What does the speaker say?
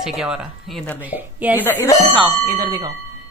क्या हो रहा है? इधर देख, Yes. इधर इधर दिखाओ, इधर दिखाओ।